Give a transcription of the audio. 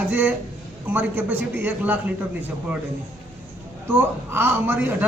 આજે અમારી કેપેસિટી 1 લાખ લીટરની છે પર ડેની. તો આ અમારી 18.